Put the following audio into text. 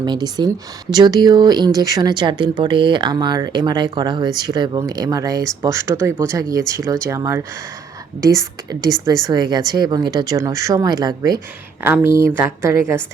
Medicine. যদিও ইনজেকশনের 4 দিন পরে আমার এমআরআই করা হয়েছিল এবং এমআরআই স্পষ্টতই বোঝা গিয়েছিল যে আমার ডিস্ক ডিসপ্লেস হয়ে গেছে এবং এটার জন্য সময় লাগবে। আমি ডাক্তারের কাছ